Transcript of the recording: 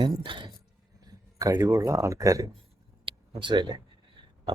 കഴിവുള്ള ആൾക്കാർ, മനസ്സിലായില്ലേ?